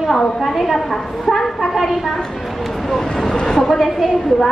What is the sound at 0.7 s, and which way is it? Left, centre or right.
Speech, centre.